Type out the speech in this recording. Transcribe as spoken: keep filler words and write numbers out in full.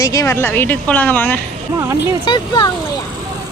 வரல, வீட்டுக்கு போகலாங்க வாங்க. ஆன்லேயே வச்சு.